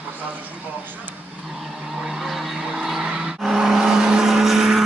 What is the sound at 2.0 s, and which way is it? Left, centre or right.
Vehicle, centre.